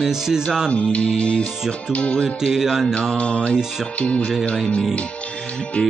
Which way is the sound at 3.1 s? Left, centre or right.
Left.